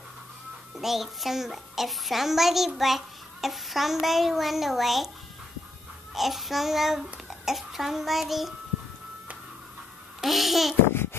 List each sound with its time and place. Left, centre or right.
0.7 s a child's voice: centre
6.1 s a child's voice: centre
10.2 s a child's voice: centre